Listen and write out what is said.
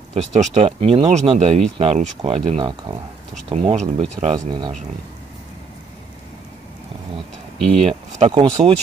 То есть то, что не нужно давить на ручку одинаково, то, что может быть разный нажим. Вот. И в таком случае